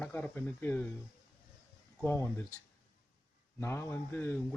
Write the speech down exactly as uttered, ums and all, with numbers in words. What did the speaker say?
பணக்கார பெண்ணுக்கு கோவம் வந்துருச்சு. நான் வந்து.